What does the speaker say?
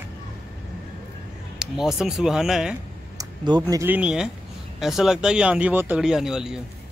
मौसम सुहाना है, धूप निकली नहीं है, ऐसा लगता है कि आंधी बहुत तगड़ी आने वाली है।